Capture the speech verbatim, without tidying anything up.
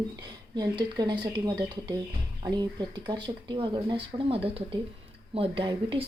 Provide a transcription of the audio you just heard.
नियंत्रित करण्यासाठी मदत होते आणि प्रतिकारशक्ती वाढवण्यास पण मदत होते. मग डायबिटीस.